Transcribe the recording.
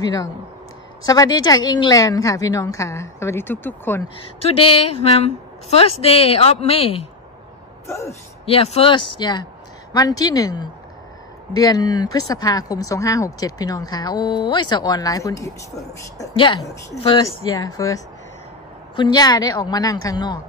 พี่น้อง สวัสดีจากอังกฤษค่ะพี่น้องค่ะ สวัสดีทุกๆคน Today, Mom, first day of May. First. Yeah, first, yeah. วันที่ 1 เดือนพฤษภาคม 2567 พี่น้องค่ะ โอ้ยสะอ่อนหลายคุณ It's first. Yeah, first, yeah, first. คุณย่าได้ออกมานั่งข้างนอก